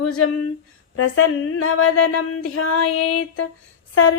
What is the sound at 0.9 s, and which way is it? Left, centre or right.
Speech, left.